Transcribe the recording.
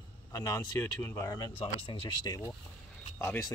A non-CO2 environment, as long as things are stable. Obviously,